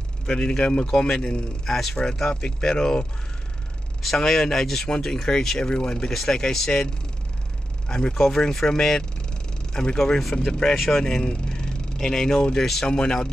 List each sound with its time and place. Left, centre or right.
0.3 s a man's voice: left
4.2 s speech: centre
8.1 s a man's voice: centre